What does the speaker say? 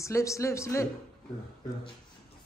Slip, slip, slip.